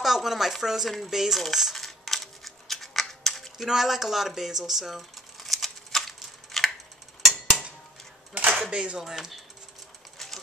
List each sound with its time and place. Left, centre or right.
0.0 s speech: centre
0.9 s cutlery: centre
3.6 s speech: centre
6.5 s a sound: centre
8.5 s speech: centre
9.1 s speech: centre
10.1 s sewing machine: centre